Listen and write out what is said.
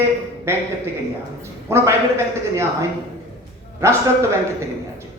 ব্যাংকের থেকে নেওয়া হয়েছে, কোনো প্রাইভেট ব্যাংক থেকে নেওয়া হয়নি, রাষ্ট্রায়ত্ত ব্যাংকের থেকে নেওয়া হয়েছে।